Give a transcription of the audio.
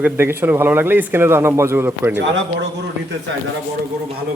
দেখে শুনে ভালো লাগলে স্ক্রিনে দেওয়া নম্বর যোগাযোগ করে নেবে। যারা বড় গরু নিতে চায়, যারা বড় গরু ভালো।